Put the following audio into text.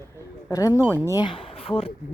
Рено ні, Форд.